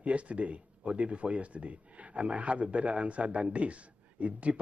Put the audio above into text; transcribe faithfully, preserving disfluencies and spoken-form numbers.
Yesterday or day before yesterday, I might have a better answer than this, a deeper.